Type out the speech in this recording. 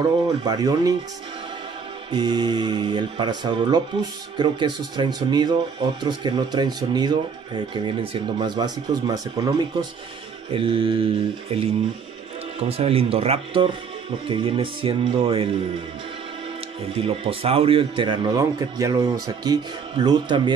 El Baryonyx y el Parasaurolophus. Creo que esos traen sonido. Otros que no traen sonido, que vienen siendo más básicos, más económicos. ¿Cómo se llama? El Indoraptor, lo que viene siendo el Diloposaurio, el Pteranodon, que ya lo vemos aquí. Blue también.